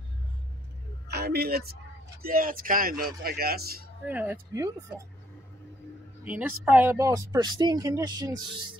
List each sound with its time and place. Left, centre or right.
1.1 s a woman's voice: right
4.1 s speech: centre
6.2 s speech: centre